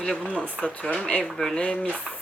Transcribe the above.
Bile bununla ıslatıyorum. Ev böyle mis.